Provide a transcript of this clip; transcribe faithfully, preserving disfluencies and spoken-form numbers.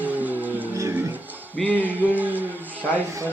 Bir gün sayfa.